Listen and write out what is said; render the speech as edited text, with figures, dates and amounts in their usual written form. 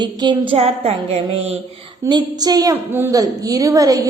இருக்கின்றார் தங்கமே. நிச்சயம் உங்கள் இருவரையும்.